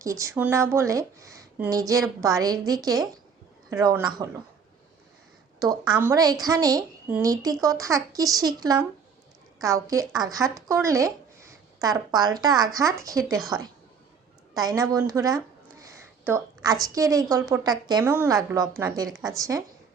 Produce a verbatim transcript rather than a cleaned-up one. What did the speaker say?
কিছু না বলে নিজের বাড়ির দিকে রওনা হলো। তো আমরা এখানে নীতিকথা কি শিখলাম? কাউকে আঘাত করলে তার পাল্টা আঘাত খেতে হয়, তাই না বন্ধুরা? তো আজকের এই গল্পটা কেমন লাগলো আপনাদের কাছে?